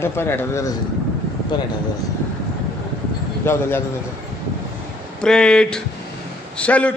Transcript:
पैर हटा दे जरा से, पैर हटा दे जरा से। जाओ उधर, जाओ उधर। Parade salute.